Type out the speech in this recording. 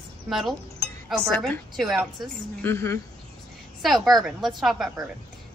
Muddle. Oh, bourbon, 2 ounces. So, bourbon. Let's talk about bourbon.